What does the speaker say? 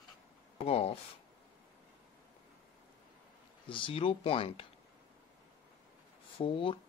Of 0.4.